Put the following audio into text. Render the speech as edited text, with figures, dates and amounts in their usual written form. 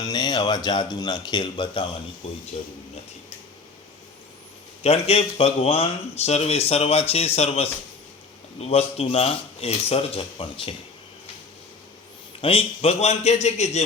આવા જાદુના ખેલ બતાવવાની કોઈ જરૂર નથી, કારણ કે ભગવાન સર્વે સર્વા છે, સર્વ વસ્તુના એ સર્જક પણ છે. અહીં ભગવાન કહે છે કે જે